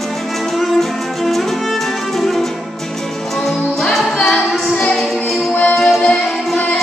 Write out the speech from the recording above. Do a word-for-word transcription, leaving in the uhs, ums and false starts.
Oh, let them take me where they may.